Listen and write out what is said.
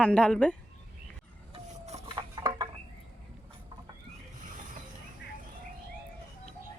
ঢালবে।